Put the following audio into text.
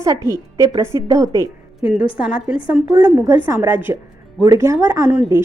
साठी ते प्रसिद्ध होते. हिंदुस्थानातील संपूर्ण मुघल साम्राज्य गुडघ्यावर आणून.